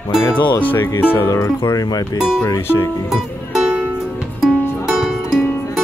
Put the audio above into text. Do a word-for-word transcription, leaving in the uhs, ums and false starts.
My hand's a little shaky, so the recording might be pretty shaky.